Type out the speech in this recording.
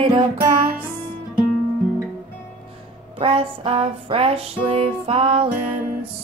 Of grass, breath of freshly fallen.